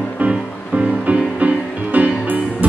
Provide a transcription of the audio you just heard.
(no speech)